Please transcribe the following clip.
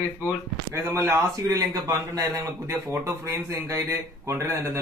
Sports. നമ്മൾ last വീഡിയോയിൽ നിങ്ങൾക്ക് പറഞ്ഞിട്ടുണ്ടായിരുന്നു ഞങ്ങൾ പുതിയ ഫോട്ടോ ഫ്രെയിംസ് നിങ്ങൾക്കായിട്ട് കൊണ്ടുവരുന്നുണ്ടെന്ന്.